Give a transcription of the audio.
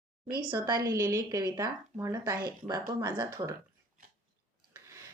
मी स्वतः लिहिलेली कविता म्हणत आहे, बाप माझा थोर.